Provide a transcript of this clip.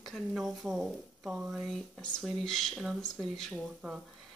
A novel by another Swedish author.